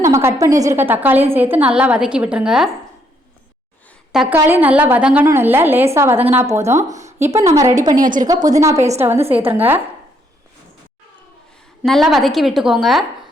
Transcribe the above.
நம்ம கட் பண்ணி வச்சுருக்க தக்காளியும் சேர்த்து நல்லா வதக்கி விட்டுருங்க. தக்காளி நல்லா வதங்கணும்னு இல்லை, லேசாக வதங்கினா போதும். இப்போ நம்ம ரெடி பண்ணி வச்சுருக்க புதினா பேஸ்ட்டை வந்து சேர்த்துருங்க. நல்லா வதக்கி விட்டுக்கோங்க.